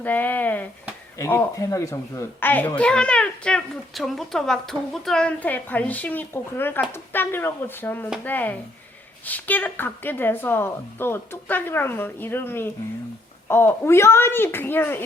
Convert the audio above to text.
애기 태어나기 전부터 아니, 이름을 태어날 때 전부터 막 도구들한테 관심 있고 그러니까 뚝딱이라고 지었는데 시계를 갖게 돼서 또 뚝딱이라는 이름이 우연히 그냥.